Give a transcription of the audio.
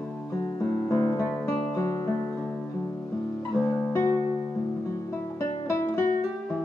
(no speech)